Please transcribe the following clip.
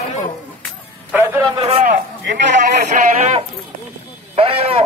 ప్రజలందరూ కూడా ఇండ్లు రావాల్సిన వాళ్ళు మరియు.